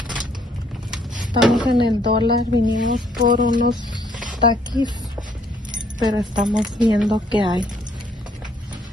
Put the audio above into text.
Estamos en el dólar, vinimos por unos Takis, pero estamos viendo qué hay.